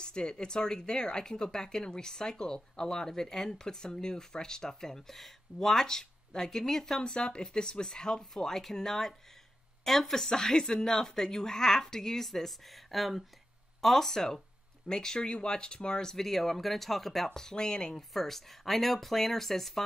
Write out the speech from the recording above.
It, it's already there. I can go back in and recycle a lot of it and put some new fresh stuff in. Watch, give me a thumbs up if this was helpful. I cannot emphasize enough that you have to use this. Also, make sure you watch tomorrow's video. I'm going to talk about planning first. I know planner says